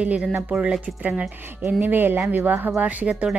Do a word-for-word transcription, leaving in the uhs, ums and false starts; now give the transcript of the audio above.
ഇരുന്നപ്പോഴുള്ള ചിത്രങ്ങൾ എന്നിവയെല്ലാം വിവാഹ വാർഷികത്തോട.